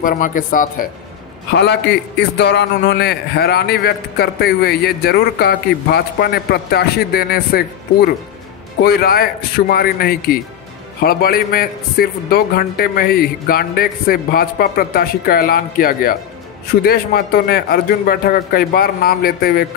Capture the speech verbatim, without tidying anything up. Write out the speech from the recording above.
वर्मा के साथ है। हालांकि इस दौरान उन्होंने हैरानी व्यक्त करते हुए ये जरूर कहा कि भाजपा ने प्रत्याशी देने से पूर्व कोई राय शुमारी नहीं की। हड़बड़ी में सिर्फ दो घंटे में ही गांडेय से भाजपा प्रत्याशी का ऐलान किया गया। सुदेश महतो ने अर्जुन बैठा का कई बार नाम लेते हुए।